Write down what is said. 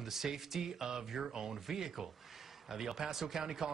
The safety of your own vehicle. The El Paso County.